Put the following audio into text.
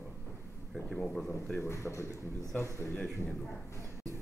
Каким образом требовать какой-то компенсации, я еще не думал.